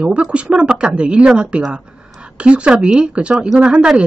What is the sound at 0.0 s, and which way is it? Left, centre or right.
A woman's voice, right.